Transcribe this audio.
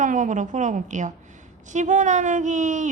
방법으로 풀어볼게요. 15 나누기